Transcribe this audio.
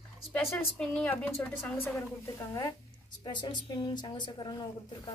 Special spinning அப்படின்னு சொல்லிட்டு சங்கு சக்கரம் கொடுத்துருக்காங்க. ஸ்பெஷல் ஸ்பின்னிங் சங்கு சக்கரம்னு கொடுத்துருக்காங்க.